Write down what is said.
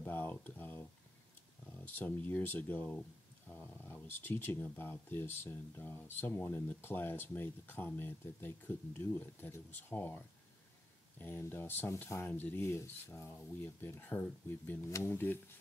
About some years ago, I was teaching about this, and someone in the class made the comment that they couldn't do it, that it was hard. And sometimes it is. We have been hurt, we've been wounded.